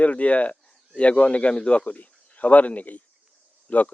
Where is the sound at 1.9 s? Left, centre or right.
Left.